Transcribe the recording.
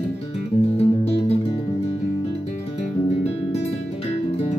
(no speech)